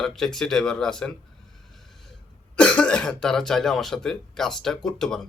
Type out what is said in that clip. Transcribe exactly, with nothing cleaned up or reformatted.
Taxi ড্রাইভাররা আছেন, তারা চাইলে আমার সাথে কাজটা করতে পারেন।